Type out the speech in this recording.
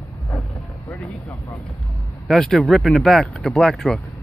Where did he come from? That's the rip in the back, the black truck.